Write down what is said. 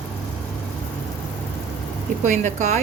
இப்போ இந்த காய்.